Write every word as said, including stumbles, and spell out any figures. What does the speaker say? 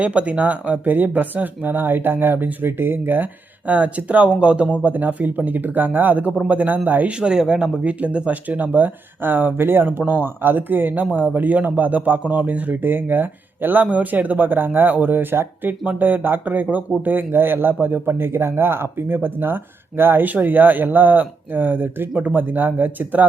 பார்த்தீங்கன்னா பெரிய பிஸ்னஸ் மேனாக ஆயிட்டாங்க அப்படின்னு சொல்லிட்டு இங்கே சித்ராவும் கௌதமும் பார்த்தீங்கன்னா ஃபீல் பண்ணிக்கிட்டு இருக்காங்க. அதுக்கப்புறம் பார்த்தீங்கன்னா இந்த ஐஸ்வர்யாவை நம்ம வீட்டிலேருந்து ஃபஸ்ட்டு நம்ம வெளியே அனுப்பணும், அதுக்கு என்ன வழியோ நம்ம அதை பார்க்கணும் அப்படின்னு சொல்லிட்டு இங்கே எல்லா முயற்சியும் எடுத்து பார்க்குறாங்க. ஒரு ஷாக் ட்ரீட்மெண்ட்டு டாக்டரை கூட கூப்பிட்டு இங்கே எல்லா பதிவு பண்ணி வைக்கிறாங்க. அப்பயுமே பார்த்தீங்கன்னா இங்கே ஐஸ்வர்யா எல்லா இது ட்ரீட்மெண்ட்டும் பார்த்தீங்கன்னா இங்கே சித்ரா.